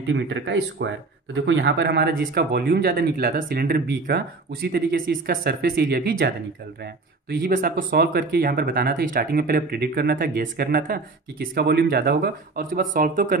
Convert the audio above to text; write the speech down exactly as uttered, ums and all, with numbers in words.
Centimetre का square. तो देखो यहाँ पर हमारा जिसका वॉल्यूम ज़्यादा निकला था सिलेंडर बी का, उसी तरीके से इसका सरफेस एरिया भी ज़्यादा निकल रहा है। तो यही बस आपको सॉल्व करके यहाँ पर बताना था। स्टार्टिंग में पहले प्रेडिक्ट करना था, गेस करना था कि किसका वॉल्यूम ज़्यादा होगा, और उसके बाद सॉल्व तो करना।